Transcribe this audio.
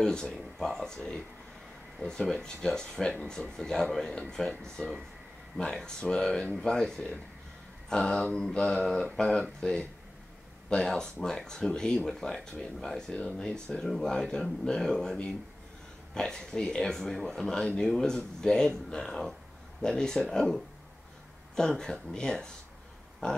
Closing party, to which just friends of the gallery and friends of Max were invited. And apparently they asked Max who he would like to be invited, and he said, "Oh, I don't know. I mean, practically everyone I knew was dead now." Then he said, "Oh, Duncan, yes.